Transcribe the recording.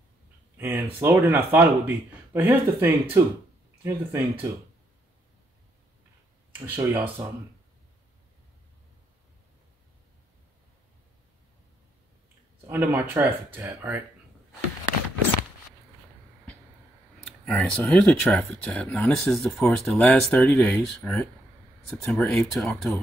And slower than I thought it would be. But here's the thing too. Here's the thing too. I'll show y'all something. So under my traffic tab, all right. All right, so here's the traffic tab. Now this is, of course, the last 30 days, all right? September 8th to October.